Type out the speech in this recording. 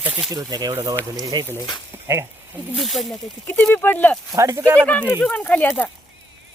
चिडचिड होत नाही का? एवढं गवत झालं हे तुला आहे का? किती बी पडलं त्याचे, किती बी पडलं. पाडीचं काय लागत? काँग्रेस दुकान खाली आता.